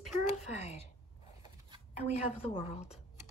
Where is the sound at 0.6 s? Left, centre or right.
Centre.